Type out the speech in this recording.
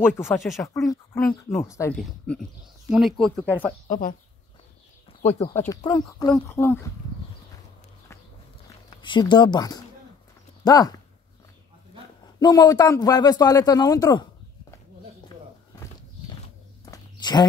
Ochiul face așa, clunk, clunk, nu, stai un pic. Unul cu ochiul care face, opa, ochiul face clunk, clunk, clunk. Și dă bani. Da. Nu mă uitam, voi aveți toaletă înăuntru? Ce?